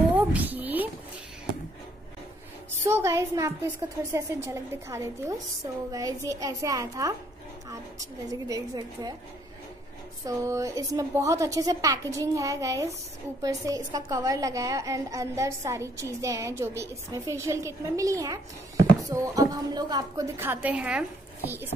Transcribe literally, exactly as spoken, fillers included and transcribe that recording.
वो भी। So guys मैं आपको इसका थोड़ा सा ऐसे झलक दिखा देती हूँ। सो गाइज ये ऐसे आया था, आप जैसे कि देख सकते हैं। सो, इसमें बहुत अच्छे से पैकेजिंग है गाइस, ऊपर से इसका कवर लगा है एंड अंदर सारी चीज़ें हैं जो भी इसमें फेशियल किट में मिली हैं। सो, अब हम लोग आपको दिखाते हैं कि इस।